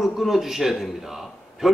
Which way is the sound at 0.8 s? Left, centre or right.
Centre.